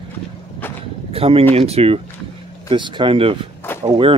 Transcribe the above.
Coming into this kind of awareness.